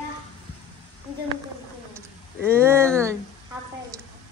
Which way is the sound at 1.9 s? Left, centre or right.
Centre.